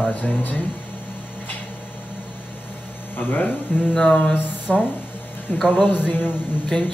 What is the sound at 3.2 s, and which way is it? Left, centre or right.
Speech, left.